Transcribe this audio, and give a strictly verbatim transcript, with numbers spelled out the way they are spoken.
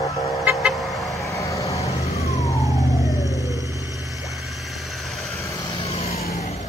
(no speech)